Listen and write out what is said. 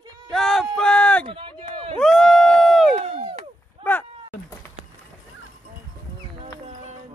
Go Fang! Woo!